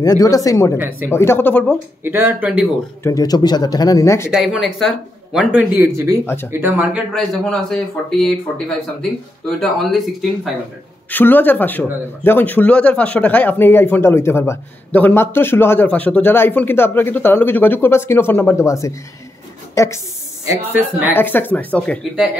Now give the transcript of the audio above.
দুটোটা same model? হ্যাঁ, same। এটা কত পড়বো? এটা 24। 20, 24,000 টাকা না? নেক্সট। এটা iPhone XR 128 GB. এটা মার্কেট প্রাইস যখন আছে 48, 45 সামথিং, তো এটা অনলি 16,500। 16,500। দেখুন, 16,500 টাকায় আপনি এই আইফোনটা লইতে পারবা। দেখুন, মাত্র 16,500। তো যারা আইফোন কিন্তু আপনারা কিন্তু তারা লোকে যোগাযোগ করবা, স্ক্রিনও ফোন নাম্বার দেওয়া আছে। X XS max. XS max, ওকে। এটা।